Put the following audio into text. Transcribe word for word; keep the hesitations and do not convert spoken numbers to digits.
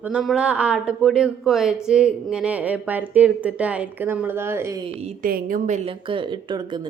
അപ്പോൾ നമ്മൾ ആട്ടപ്പൊടിയൊക്കെ കുഴച്ച് ഇങ്ങനെ പരത്തി എടുത്തിട്ട് അതിലേക്ക് നമ്മളിതാ ഈ തേങ്ങയും ബെല്ലമൊക്കെ ഇട്ട് കൊടുക്കുന്നത്.